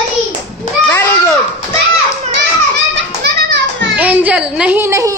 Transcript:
Very good. Angel नहीं नहीं।